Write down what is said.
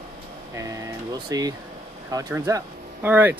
And we'll see how it turns out. All right,